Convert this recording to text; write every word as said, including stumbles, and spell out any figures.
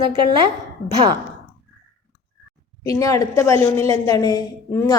എന്നൊക്കെയുള്ള ഭ. പിന്നെ അടുത്ത ബലൂണിൽ എന്താണ്? ങ.